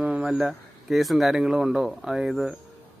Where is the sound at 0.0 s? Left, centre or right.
Centre.